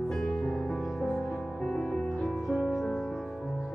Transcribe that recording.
(no speech)